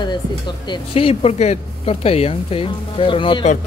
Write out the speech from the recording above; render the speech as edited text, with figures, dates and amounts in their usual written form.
Decir tortera. Sí, porque tortean, sí, pero no.